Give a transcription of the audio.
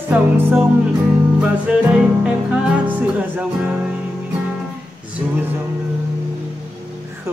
Dòng sông và giờ đây em hát giữa dòng đời, dù dòng đời.